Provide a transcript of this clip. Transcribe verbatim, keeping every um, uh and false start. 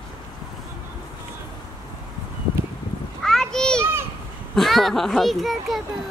Adi.